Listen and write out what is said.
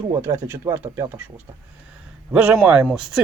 Друга, третя, четверта, п'ята, шоста. Вижимаємо з цим.